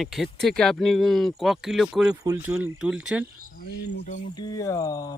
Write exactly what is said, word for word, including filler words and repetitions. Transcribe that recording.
ক্ষেত থেকে আপনি উম, ক কিলো করে ফুল চুল- তুলছেন? আমি মোটামুটি।